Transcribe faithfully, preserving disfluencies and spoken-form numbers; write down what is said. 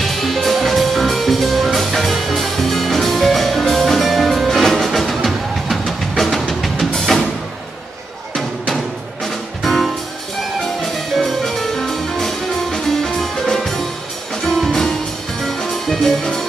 (no speech)